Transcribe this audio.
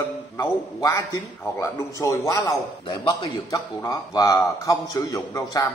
Nấu quá chín hoặc là đun sôi quá lâu để mất cái dược chất của nó, và không sử dụng rau sam.